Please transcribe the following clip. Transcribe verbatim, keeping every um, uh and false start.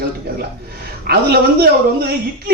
இருக்கு. அதில் அதில் வந்து அவர் வந்து இட்லி.